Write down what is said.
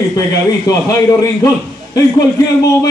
Pegadito a Jairo Rincón. En cualquier momento.